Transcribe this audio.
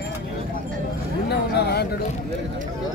అంటాడు.